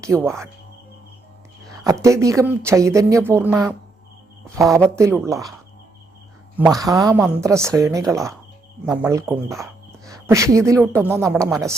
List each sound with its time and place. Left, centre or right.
0.2 s speech: centre
1.7 s speech: centre
6.7 s speech: centre